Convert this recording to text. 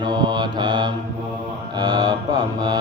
dhammo appamāṇo